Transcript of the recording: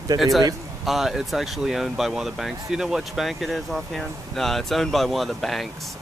That they leave? It's actually owned by one of the banks. Do you know which bank it is offhand? No, it's owned by one of the banks.